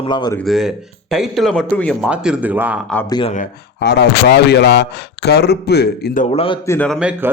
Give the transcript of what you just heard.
இல்லாமல் இருக்குது, டைட்டிலை மட்டும் இங்கே மாற்றிருந்துக்கலாம் அப்படிங்கிறாங்க. ஆடா சாவியலா, கருப்பு இந்த உலகத்தின் நிறமே.